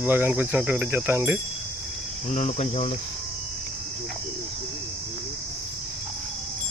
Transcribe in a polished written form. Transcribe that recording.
విభాగానికి వచ్చినటువంటి జత అండి. ఉండు, కొంచెం ఉండు.